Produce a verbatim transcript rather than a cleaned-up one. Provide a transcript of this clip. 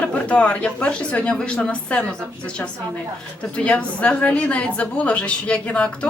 Репертуар. Я вперше сьогодні вийшла на сцену за, за час війни. Тобто я взагалі навіть забула вже, що я кіноактор.